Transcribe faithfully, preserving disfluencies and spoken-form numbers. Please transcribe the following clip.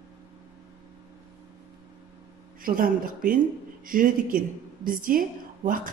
Жылдамдықпен жүреді екен. Бізде уақыт.